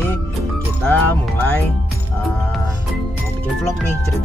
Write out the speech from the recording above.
Kita mulai mau bikin vlog nih.